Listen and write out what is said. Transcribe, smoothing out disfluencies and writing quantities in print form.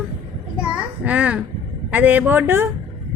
అదే బోర్డు?